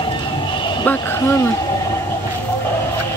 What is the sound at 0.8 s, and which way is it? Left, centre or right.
Speech, centre.